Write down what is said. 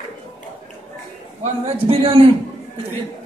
One veg biryani.